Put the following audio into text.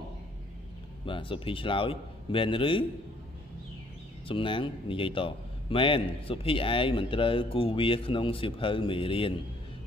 បាទសុភីឆ្លើយមែនឬ?សំណាងនិយាយតមែនសុភីឯងមិនត្រូវគូវាក្នុងសៀវភៅមេរៀន។